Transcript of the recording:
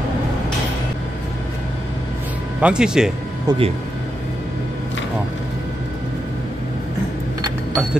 망치씨 거기. 아,